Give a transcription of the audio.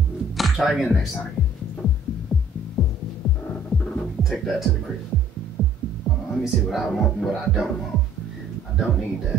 Try again next time. Take that to the crib. Hold on, let me see what I want and what I don't want. I don't need that.